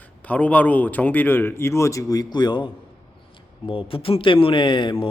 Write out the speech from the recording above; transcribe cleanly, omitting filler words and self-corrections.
바로바로 정비를 이루어지고 있고요. 뭐 부품 때문에 뭐